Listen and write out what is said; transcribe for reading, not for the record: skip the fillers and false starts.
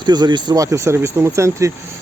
Зареєструвати в сервісному центрі.